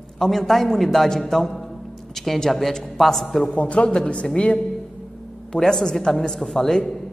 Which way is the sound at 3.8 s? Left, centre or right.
Left.